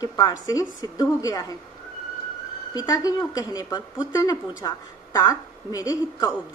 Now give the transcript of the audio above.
के पाठ से ही सिद्ध हो गया है। पिता के यूं कहने पर पुत्र ने पूछा, तात, मेरे हित का उपदेश।